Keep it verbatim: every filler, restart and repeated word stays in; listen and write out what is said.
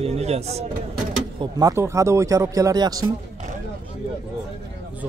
Egasi. Xo'p, motor, ходовой korobkalari yaxshimi? Zo'r.